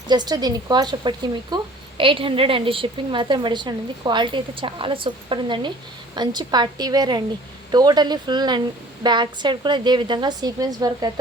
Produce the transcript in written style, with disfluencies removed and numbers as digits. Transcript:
Just దీని cost అప్పటికి మీకు 800 అండి. షిప్పింగ్ మాత్రం అడిషనల్ ఉంది. క్వాలిటీ అయితే చాలా సూపర్ ఉందండి. మంచి పార్టీ వేర్ అండి. Totally full and back side కూడా ఇదే విధంగా సీక్వెన్స్ వర్క్ అయితే.